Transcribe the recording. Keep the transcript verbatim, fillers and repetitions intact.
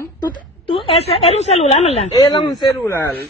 Tú, tú, ese era un celular, ¿verdad? Era un celular.